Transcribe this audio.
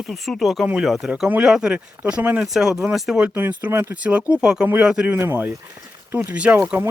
Тут суто акумулятори. Акумулятори, то що в мене цього 12-вольтного інструменту ціла купа, акумуляторів немає. Тут взяв акумулятор.